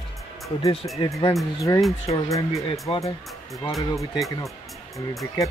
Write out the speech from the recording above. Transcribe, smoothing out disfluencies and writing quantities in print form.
So this, if when it rains or when we add water, the water will be taken up and will be kept.